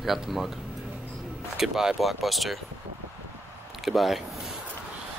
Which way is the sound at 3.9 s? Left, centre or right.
Centre.